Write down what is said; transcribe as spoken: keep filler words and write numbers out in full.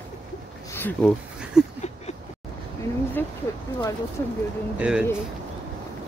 Of. Önümüzde köprü var, rota göründü. Evet.